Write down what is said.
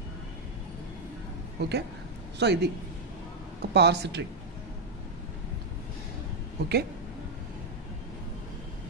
Okay, so ఇది ఒక పార్స్ tree. Okay.